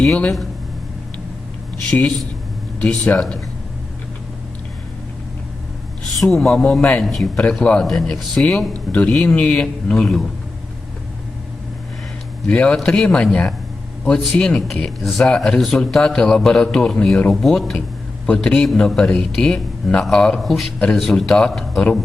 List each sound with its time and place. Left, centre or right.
0.0 s speech: centre
1.9 s a man's voice: left
6.3 s speech: centre
7.0 s speech: centre
12.5 s speech: centre